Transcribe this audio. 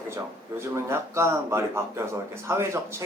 그죠. 요즘은 약간 말이 바뀌어서 이렇게 사회적